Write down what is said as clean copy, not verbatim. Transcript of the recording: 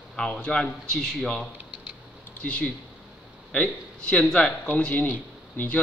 好，我就按继续哦，继续。哎，现在恭喜你，你就。